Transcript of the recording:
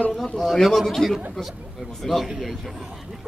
ろうなと。あ、山吹色おかしくございますな。いやいやいや。